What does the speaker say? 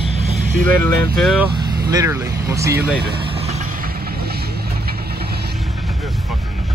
See you later, landfill. Literally, we'll see you later. This fucking.